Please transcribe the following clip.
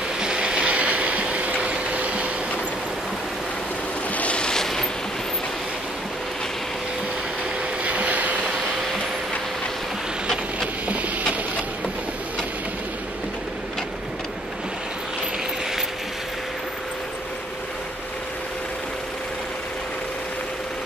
(no speech)